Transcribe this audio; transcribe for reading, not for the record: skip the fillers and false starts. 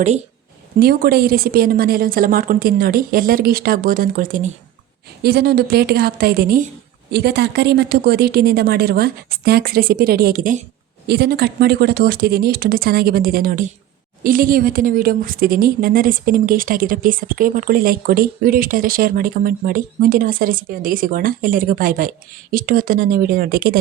ನೋಡಿ, ನೀವು ಕೂಡ ಈ ರೆಸಿಪಿಯನ್ನು ಮನೆಯಲ್ಲಿ ಒಂದ್ಸಲ ಮಾಡ್ಕೊಂಡು ತಿಂದು ನೋಡಿ, ಎಲ್ಲರಿಗೂ ಇಷ್ಟ ಆಗ್ಬೋದು ಅಂದ್ಕೊಳ್ತೀನಿ. ಇದನ್ನೊಂದು ಪ್ಲೇಟ್ಗೆ ಹಾಕ್ತಾ ಇದ್ದೀನಿ. ಈಗ ತರಕಾರಿ ಮತ್ತು ಗೋಧಿ ಹಿಟ್ಟಿನಿಂದ ಮಾಡಿರುವ ಸ್ನ್ಯಾಕ್ಸ್ ರೆಸಿಪಿ ರೆಡಿಯಾಗಿದೆ. ಇದನ್ನು ಕಟ್ ಮಾಡಿ ಕೂಡ ತೋರಿಸ್ತಿದ್ದೀನಿ, ಎಷ್ಟೊಂದು ಚೆನ್ನಾಗಿ ಬಂದಿದೆ ನೋಡಿ. ಇಲ್ಲಿಗೆ ಇವತ್ತಿನ ವಿಡಿಯೋ ಮುಗಿಸ್ತಿದ್ದೀನಿ. ನನ್ನ ರೆಸಿಪಿ ನಿಮಗೆ ಇಷ್ಟ ಆಗಿದ್ರೆ ಪ್ಲೀಸ್ ಸಬ್ಸ್ಕ್ರೈಬ್ ಮಾಡ್ಕೊಳ್ಳಿ, ಲೈಕ್ ಕೊಡಿ, ವಿಡಿಯೋ ಇಷ್ಟ ಆದರೆ ಶೇರ್ ಮಾಡಿ, ಕಮೆಂಟ್ ಮಾಡಿ. ಮುಂದಿನ ಹೊಸ ರೆಸಿಪಿಯೊಂದಿಗೆ ಸಿಗೋಣ. ಎಲ್ಲರಿಗೂ ಬಾಯ್ ಬಾಯ್. ಇಷ್ಟು ಹೊತ್ತು ನನ್ನ ವಿಡಿಯೋ ನೋಡೋದಕ್ಕೆ.